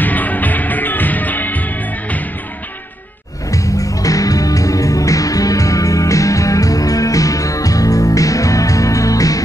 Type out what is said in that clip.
(no speech)